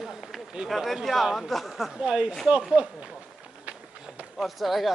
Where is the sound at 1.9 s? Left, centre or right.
Right.